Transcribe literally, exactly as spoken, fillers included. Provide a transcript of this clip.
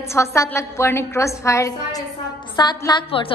छ सात लाख पर्ने क्रस फायर सात लाख पर्छ।